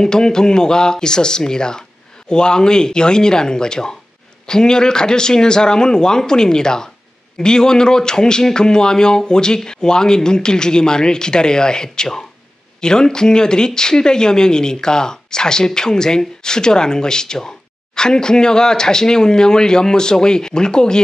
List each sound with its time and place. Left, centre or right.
0.0 s a man's voice: centre